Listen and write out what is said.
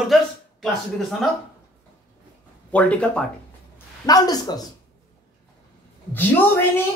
George's classification of political party. Now discuss Giovanni.